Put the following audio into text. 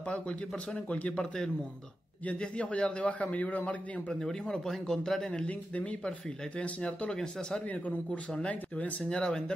Paga cualquier persona en cualquier parte del mundo. Y en 10 días voy a dar de baja mi libro de marketing y emprendedurismo, lo puedes encontrar en el link de mi perfil. Ahí te voy a enseñar todo lo que necesitas saber, viene con un curso online, te voy a enseñar a vender.